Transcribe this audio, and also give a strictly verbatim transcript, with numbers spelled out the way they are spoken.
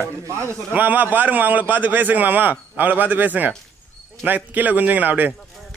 அம்மா அம்மா பாருங்கம்மா, அவங்கள பார்த்து பேசுங்க மாமா, அவங்கள பார்த்து பேசுங்க. நான் கீழே குஞ்சுங்கண்ணா அப்படியே.